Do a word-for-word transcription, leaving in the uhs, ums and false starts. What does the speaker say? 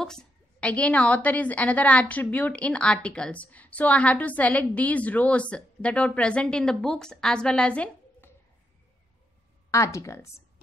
Again, author is another attribute in articles. So I have to select these rows that are present in the books as well as in articles.